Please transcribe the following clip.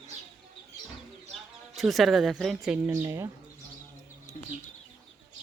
చూసారు కదా ఫ్రెండ్స్ ఎన్ని ఉన్నాయో.